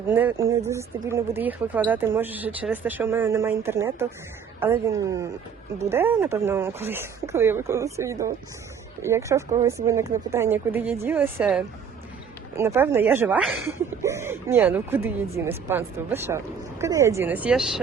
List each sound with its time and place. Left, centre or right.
0.1 s speech: centre